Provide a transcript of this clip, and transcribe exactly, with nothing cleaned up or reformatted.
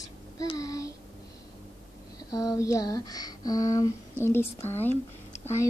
Bye. Oh yeah, um, in this time I